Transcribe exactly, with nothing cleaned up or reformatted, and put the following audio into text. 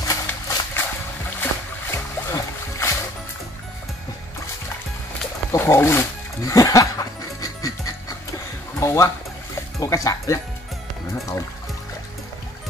Có khô luôn nè. Khô quá, khô cá sặc á. Hết hồn.